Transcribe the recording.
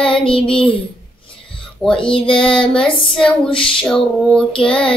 به وإذا مسه الشر كان.